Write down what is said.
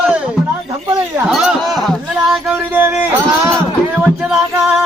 గంపలయ్యా, పిల్లలా గౌరీదేవి, నేను వచ్చేదాకా.